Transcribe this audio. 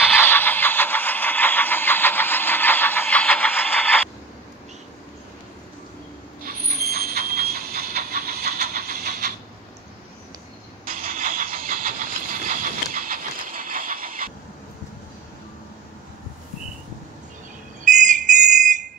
(no speech)